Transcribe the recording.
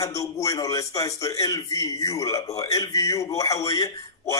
Hadda ugu weyn oo laysku haysto LVU la dhaho. LVU ga waxa weeye waa.